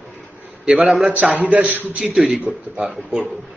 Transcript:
এবার আমরা চাহিদার সূচি তৈরি করব।